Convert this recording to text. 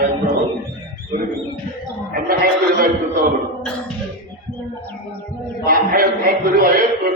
গ্রহণ করে ফেলবে। আমরা হাত ধরে বাইর করতে হবে না, হাত ধরে।